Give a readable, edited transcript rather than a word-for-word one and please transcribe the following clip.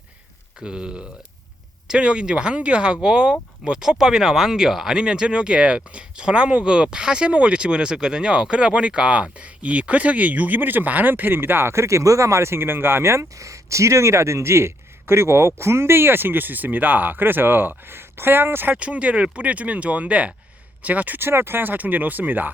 저는 여기 이제 왕겨하고 뭐 톱밥이나 왕겨 아니면 저는 여기에 소나무 그 파쇄목을 집어넣었거든요. 그러다 보니까 이 겉흙이 유기물이 좀 많은 편입니다. 그렇게 뭐가 많이 생기는가 하면 지렁이라든지 그리고 군뱅이가 생길 수 있습니다. 그래서 토양 살충제를 뿌려주면 좋은데 제가 추천할 토양 살충제는 없습니다.